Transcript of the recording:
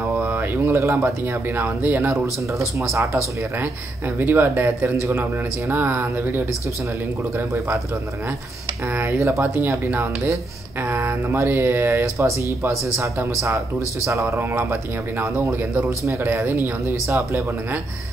இவங்களுக்கெல்லாம் பார்த்தீங்க அப்படின்னா வந்து என்ன ரூல்ஸுன்றதை சும்மா ஷார்ட்டாக சொல்லிடுறேன். விரிவாக தெரிஞ்சுக்கணும் அப்படின்னு நினச்சிங்கன்னா அந்த வீடியோ டிஸ்கிரிப்ஷனில் லிங்க் கொடுக்குறேன், போய் பார்த்துட்டு வந்துடுங்க. இதில் பார்த்தீங்க அப்படின்னா வந்து இந்த மாதிரி S pass, e pass, short term visa, tourist விசாவில் வர்றவங்களாம் பார்த்தீங்க அப்படின்னா வந்து உங்களுக்கு எந்த ரூல்ஸுமே கிடையாது. நீங்கள் வந்து விசா அப்ளை பண்ணுங்கள்.